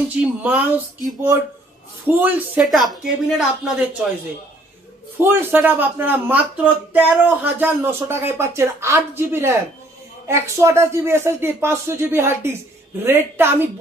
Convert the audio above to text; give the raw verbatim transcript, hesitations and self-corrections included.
Inch mouse, keyboard, full set up, cabinet আপনাদের চয়েসে। Full set up আপনারা মাত্র তেরো হাজার নশো টাকায় পাচ্ছেন। আট জিবি র্যাম, একশো আঠাশ জিবি এসএসডি, পাঁচশো GB hard disk. রেটটা আমি।